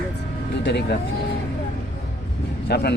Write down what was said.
2 তারিখ রাত্রি। আচ্ছা, আপনার